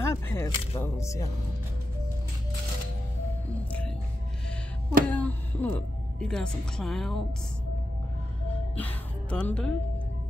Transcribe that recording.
Bypass those, y'all. Okay. Well, look, you got some clouds, thunder.